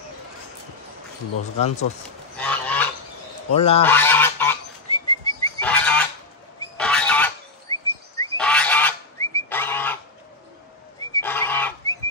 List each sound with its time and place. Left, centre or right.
2.3 s goose: centre
3.5 s goose: centre
3.8 s goose: centre
6.8 s a sound: centre
11.1 s goose: centre